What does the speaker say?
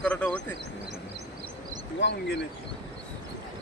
करड होते, ते वाहून गेले.